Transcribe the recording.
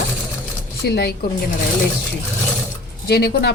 शिलाई करून घेणार आहे लेसची, जेणेकरून.